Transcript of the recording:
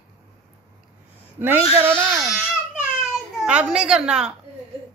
नहीं करो ना, अब नहीं करना।